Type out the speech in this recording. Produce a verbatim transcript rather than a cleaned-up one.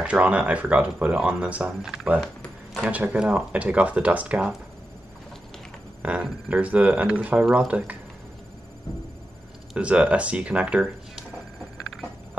On it. I forgot to put it on this end, but yeah, check it out. I take off the dust cap, and there's the end of the fiber optic. There's a S C connector.